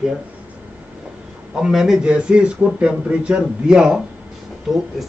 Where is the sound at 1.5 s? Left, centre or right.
Centre.